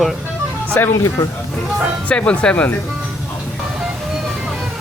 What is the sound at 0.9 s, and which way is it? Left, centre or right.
Speech, left.